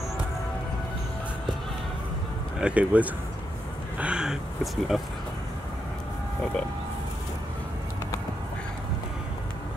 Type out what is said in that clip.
Okay, but that's enough. Hold on.